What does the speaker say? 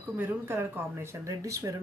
Maroon colour combination, reddish maroon.